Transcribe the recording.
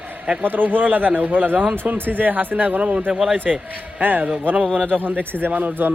একমাত্র উপরওয়ালা জানে। উপরওয়ালা যখন শুনছি যে হাসিনা গণভবন থেকে পলাইছে, হ্যাঁ, গণভবনে যখন দেখছি যে মানুষজন।